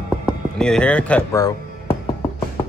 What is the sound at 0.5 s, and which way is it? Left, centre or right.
Speech, centre.